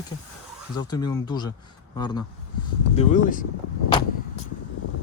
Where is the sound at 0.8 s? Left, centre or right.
Centre.